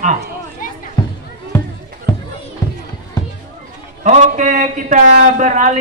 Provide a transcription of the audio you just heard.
A. Oke, kita beralih.